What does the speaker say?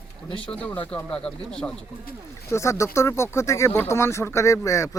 তো নিঃসন্দেহে ওনাকেও আমরা আগামী দিন সাহায্য করব। তো স্যার, দপ্তরের পক্ষ থেকে বর্তমান সরকারের।